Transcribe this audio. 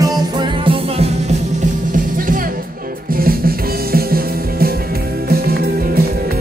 Old friend of mine. Take it away.